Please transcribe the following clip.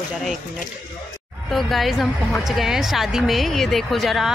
जरा एक मिनट। तो गाइज हम पहुंच गए हैं शादी में। ये देखो जरा।